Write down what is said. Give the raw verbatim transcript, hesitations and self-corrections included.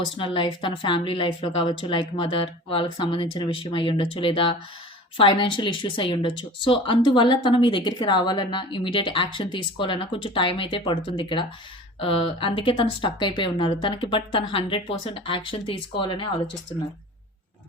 Personal life, తన family లైఫ్లో కావచ్చు, లైక్ మదర్ వాళ్ళకి సంబంధించిన విషయం అయ్యి ఉండొచ్చు, లేదా ఫైనాన్షియల్ ఇష్యూస్ అయ్యి ఉండొచ్చు. సో అందువల్ల తను మీ దగ్గరికి రావాలన్నా, ఇమీడియట్ యాక్షన్ తీసుకోవాలన్నా కొంచెం టైం అయితే పడుతుంది ఇక్కడ. అందుకే తను స్టక్ అయిపోయి ఉన్నారు తనకి. బట్ తను hundred percent action తీసుకోవాలని ఆలోచిస్తున్నారు.